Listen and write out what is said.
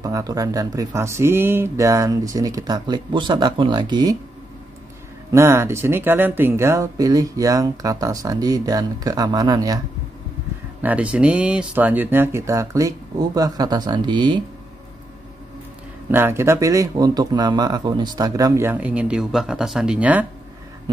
Pengaturan dan privasi, dan di sini kita klik pusat akun lagi. Nah, di sini kalian tinggal pilih yang kata sandi dan keamanan ya. Nah, di sini selanjutnya kita klik ubah kata sandi. Nah, kita pilih untuk nama akun Instagram yang ingin diubah kata sandinya.